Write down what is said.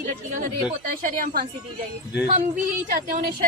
लड़की का अगर रेप होता है, शरेआम फांसी दी जाएगी। हम भी यही चाहते हैं उन्हें।